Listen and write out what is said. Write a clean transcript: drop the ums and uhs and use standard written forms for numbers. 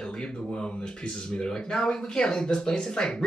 I leave the womb, there's pieces of me that are like, no, we can't leave this place. It's like